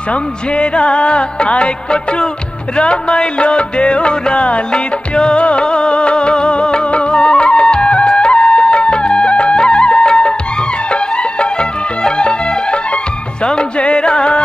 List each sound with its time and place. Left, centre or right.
0.1 s music: left
12.0 s music: left